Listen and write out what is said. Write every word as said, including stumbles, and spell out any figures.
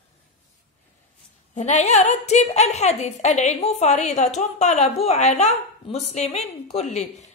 هنايا رتب الحديث. العلم فريضة طلب على مسلم كل.